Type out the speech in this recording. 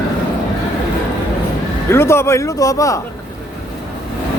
일로도 와봐, 일로도 와봐.